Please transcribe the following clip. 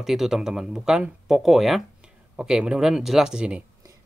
Seperti itu teman-teman, bukan Poco ya. Oke, mudah-mudahan jelas di sini.